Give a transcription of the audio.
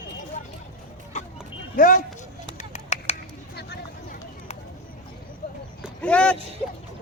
Left. Left.